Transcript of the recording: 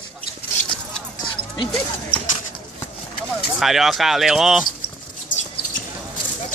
Carioca, Leon.